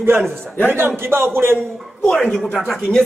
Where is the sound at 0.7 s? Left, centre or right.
Right.